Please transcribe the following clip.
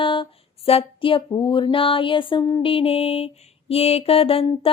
ಸತ್ಯಪೂರ್ಣಾಯ ಸುಂಡಿನೇ. Ekadanta.